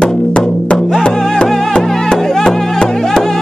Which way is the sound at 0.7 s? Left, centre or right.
Centre.